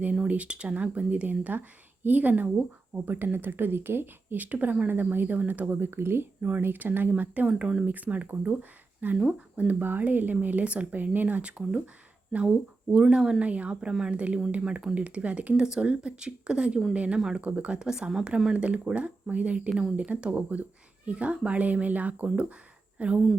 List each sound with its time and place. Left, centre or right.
0.3 s speech: right
6.4 s speech: right
7.4 s speech: centre
7.9 s speech: right
9.1 s speech: centre
9.8 s speech: right; by 13.3 s centre
13.4 s speech: right
17.4 s speech: right
18.5 s speech: centre